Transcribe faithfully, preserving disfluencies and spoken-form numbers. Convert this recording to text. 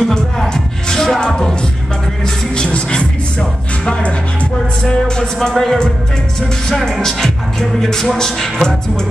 The lab, trouble, my greatest teachers, peace up, lighter. Words here was my mayor and things have changed. I carry a torch, but I do it.